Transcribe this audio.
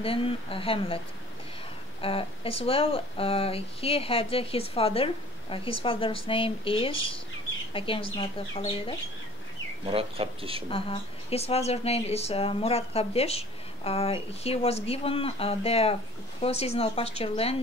Hamlet. As well, he had his father. His father's name is, әкеңіздің аты қалай еді? Мұрат Қабдешұлы. His father's name is Murat Kabdesh. He was given the co-seasonal pasture land.